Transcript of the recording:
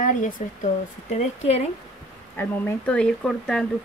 Y eso es todo. Si ustedes quieren, al momento de ir cortando,